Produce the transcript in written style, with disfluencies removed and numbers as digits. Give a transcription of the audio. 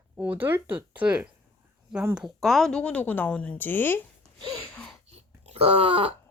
우둘투툴. 우리 한번 볼까? 누구누구 나오는지. 이거.